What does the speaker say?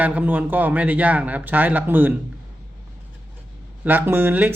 การคำนวณก็ไม่ได้ยากนะครับ ใช้หลักหมื่น หลักหมื่นเลข